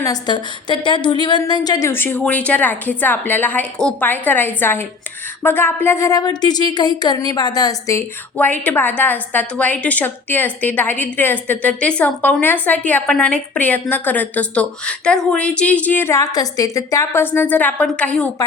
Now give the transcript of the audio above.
असतं, तर त्या धुलिवंदनच्या दिवशी होळीच्या राखेचा आपल्याला हा एक उपाय करायचा आहे. बघा, आपल्या घरावरती जी काही करणी बाधा असते, वाईट बाधा असतात, वाईट शक्ती असते, दारिद्र्य असते, तर ते संपवण्यासाठी आपण अनेक प्रयत्न करत असतो. तर होळीची जी राख असते, तर त्यापासून जर आपण काही उपाय